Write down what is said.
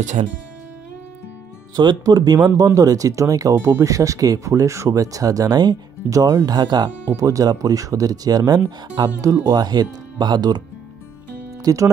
করেছেন। সৈয়দপুর বিমানবন্দরে চিত্রনায়িকা অপু বিশ্বাসকে ফুলের শুভেচ্ছা জানায় জলঢাকা উপজেলা পরিষদের চেয়ারম্যান আব্দুল ওয়াহেদ বাহাদুর।